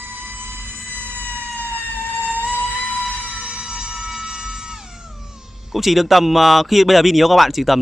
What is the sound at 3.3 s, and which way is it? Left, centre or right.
Train, centre.